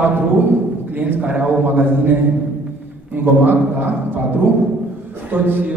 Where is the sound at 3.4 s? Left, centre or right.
Right.